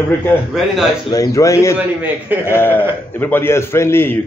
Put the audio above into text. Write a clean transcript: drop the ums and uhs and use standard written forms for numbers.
Africa? Very nicely. They're enjoying it. Money make. Everybody is friendly. You